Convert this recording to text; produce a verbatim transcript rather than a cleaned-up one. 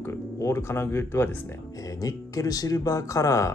オール金具はですね、えー、ニッケルシルバーカラ。